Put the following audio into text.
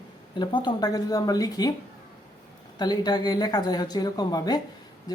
তাহলে প্রথমটাকে যদি আমরা লিখি, তাহলে এটাকে লেখা যায় হচ্ছে এরকমভাবে যে।